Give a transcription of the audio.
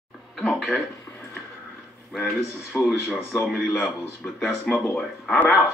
Come on, Kay. Man, this is foolish on so many levels, but that's my boy. I'm out.